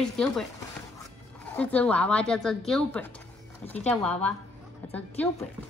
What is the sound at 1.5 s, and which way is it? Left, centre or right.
Speech, centre.